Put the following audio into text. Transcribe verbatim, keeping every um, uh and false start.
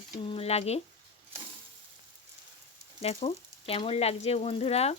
লাগে। দেখো কেমন লাগছে বন্ধুরা।